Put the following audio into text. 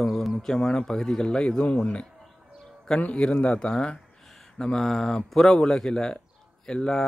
முக்கியமான பகுதிகளில் இதுவும் ஒன்று. கண் இருந்தால் தான் நம்ம புற உலகில் எல்லா.